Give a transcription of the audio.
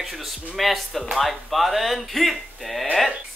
Make sure to smash the like button, hit that.